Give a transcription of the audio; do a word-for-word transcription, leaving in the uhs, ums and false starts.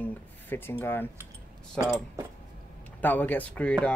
Fitting on, so that will get screwed on.